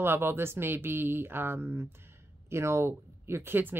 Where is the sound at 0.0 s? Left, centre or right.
Right.